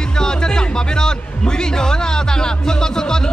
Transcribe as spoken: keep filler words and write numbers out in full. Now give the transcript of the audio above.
Trân trọng và biết ơn. Quý vị nhớ rằng là Xuân Tuân Xuân Tuân.